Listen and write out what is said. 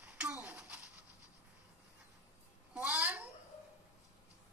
2, 1.